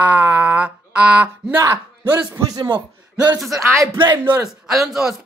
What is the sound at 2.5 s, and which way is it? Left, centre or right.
Speech, right.